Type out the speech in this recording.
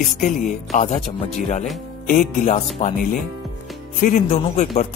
इसके लिए आधा चम्मच जीरा लें, एक गिलास पानी लें, फिर इन दोनों को एक बर्तन।